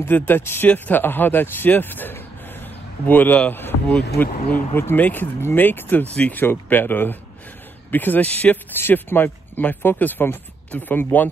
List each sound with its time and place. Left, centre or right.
0.1 s speech: left
0.4 s speech: left
0.7 s speech: left
6.1 s speech: left
6.4 s speech: left
8.7 s speech: left